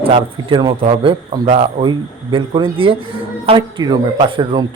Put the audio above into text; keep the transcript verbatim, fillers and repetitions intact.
চার ফিটের মতো হবে। আমরা ওই বেলকনি দিয়ে আরেকটি রুমে, পাশের রুম।